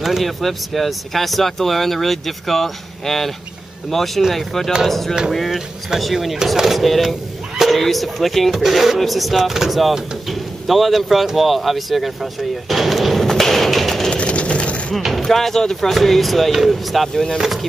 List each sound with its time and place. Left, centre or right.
0.2 s speech: centre
6.8 s speech: centre
13.2 s a sound: centre
14.1 s vehicle: left
15.0 s speech: centre
15.2 s speech: centre